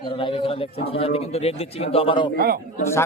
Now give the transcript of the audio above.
যারা লাইভে খেলা দেখছেন, সেই সাথে কিন্তু রেড দিচ্ছি কিন্তু আবারও।